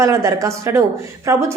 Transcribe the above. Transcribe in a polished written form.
దరఖాస్తులను ప్రభుత్వ.